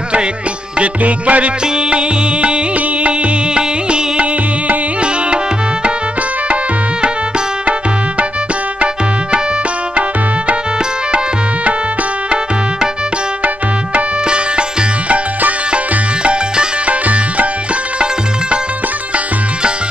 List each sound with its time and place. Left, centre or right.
0.7 s music: right
14.2 s music: right